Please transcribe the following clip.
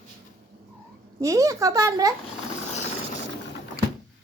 นี่เข้าบ้านไปเลย